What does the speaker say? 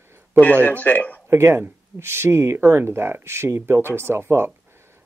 But like, insane. Again, she earned that. She built herself up.